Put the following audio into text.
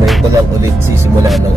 Ngayon ko lang ulit sisimula ng